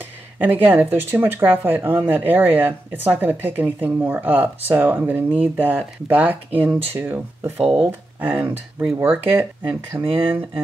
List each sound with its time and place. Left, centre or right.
0.4 s speech: right